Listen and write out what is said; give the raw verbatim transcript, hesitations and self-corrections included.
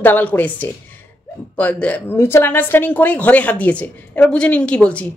দালাল করে এসছে, মিউচুয়াল আন্ডারস্ট্যান্ডিং করেই ঘরে হাত দিয়েছে। এবার বুঝে নিন কি বলছি।